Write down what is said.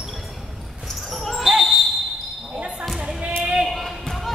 起得身嘅呢啲。